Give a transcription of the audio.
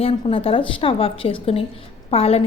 అనుకున్న తర్వాత stove off చేసుకుని పాలని.